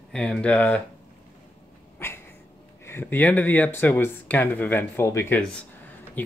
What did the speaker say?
And the end of the episode was kind of eventful because you